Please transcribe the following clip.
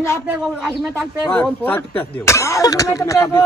Já pegou, a jumenta pegou, não foi? Sai de perto deu. Ah, a jumenta pegou.